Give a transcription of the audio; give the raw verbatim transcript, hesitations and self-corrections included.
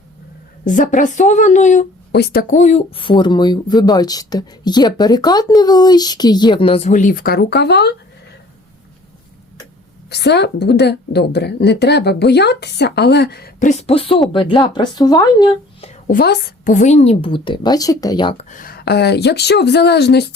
Запрасованою ось такою формою. Ви бачите, є перекат невеличкий, є в нас голівка рукава. Все буде добре. Не треба боятися, але приспособи для прасування у вас повинні бути. Бачите, як? Е, якщо в залежності